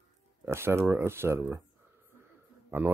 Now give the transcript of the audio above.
Etc., etc. I know.